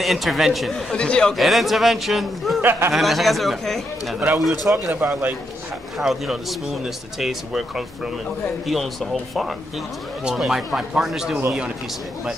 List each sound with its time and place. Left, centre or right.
0.0 s speech: centre
0.9 s speech: centre
1.3 s speech: centre
2.6 s speech: right
2.9 s speech: centre
4.6 s speech: right
5.9 s speech: centre